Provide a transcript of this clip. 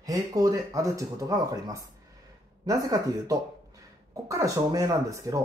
平行であるということがわかります。なぜかというと、ここから証明なんですけど、